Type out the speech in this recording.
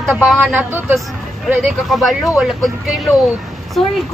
Tabangan na to, tas wala day kakabalo, wala pag kay load. Sorry.